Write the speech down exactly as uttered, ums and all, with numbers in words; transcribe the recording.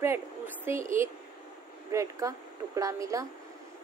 Bread. उससे एक bread का टुकड़ा मिला।